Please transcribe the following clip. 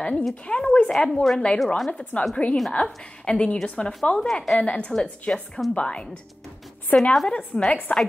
You can always add more in later on if it's not green enough, and then you just want to fold that in until it's just combined. So now that it's mixed, I